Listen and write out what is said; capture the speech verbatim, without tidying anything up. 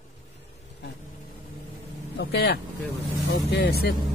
Nah. Oke ya? Oke, Mas. Oke, sip.